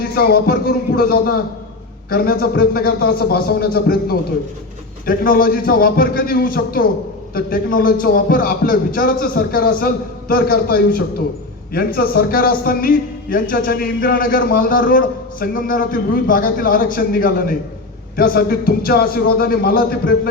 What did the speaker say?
वापर करून पुढे जाणं करण्याचा प्रयत्न करता असं भासवण्याचा प्रयत्न होतोय. टेक्नॉलॉजीचा वापर कधी होऊ शकतो? तर टेक्नॉलॉजीचा वापर आपल्या विचाराचं सरकार असेल तर करता येऊ शकतो. यांचं सरकार असताना यांच्याच्याने इंदिरानगर, मालदार रोड, संगमनेरातील विविध भागातील आरक्षण निघालं नाही. त्यासाठी तुमच्या आशीर्वादाने मला ते प्रयत्न.